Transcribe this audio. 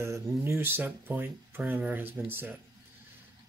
The new set point parameter has been set.